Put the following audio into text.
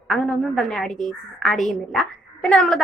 അങ്ങനെ ഒന്നും തന്നെ ആഡ് ചെയ്യുന്നില്ല. പിന്നെ നമ്മൾ.